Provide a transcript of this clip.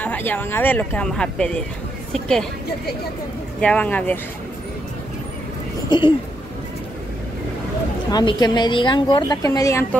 Ya van a ver lo que vamos a pedir. Así que ya van a ver. A mí que me digan gorda, que me digan todo.